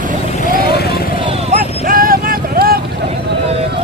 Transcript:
Vande Mataram.